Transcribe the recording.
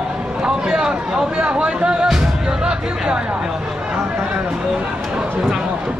后壁后壁欢迎大家摇大起来啊！啊，大家能够紧张哦。